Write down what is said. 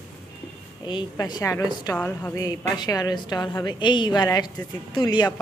এই পাশে আরো স্টল হবে, এই পাশে আরো স্টল হবে। এইবার আসতেছি তুলিয়া।